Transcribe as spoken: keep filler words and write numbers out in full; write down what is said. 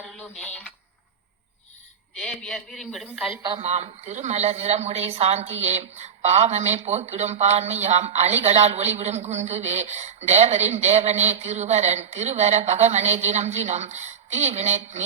அருளுமே. தேவியர் விரும்பிடும் கல்பமாம் திருமலர் நிறமுடை சாந்தியே, பாவமே போக்கிடும் பான்மையாம் அணிகளால் ஒளிவிடும் குந்துவே, தேவரின் தேவனே திருவரன் திருவர பகவனே தினம் தினம் தீவினை.